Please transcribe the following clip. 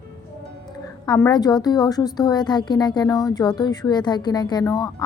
আমরা যতই অসুস্থ হয়ে থাকি না কেন, যতই শুয়ে থাকি না কেন,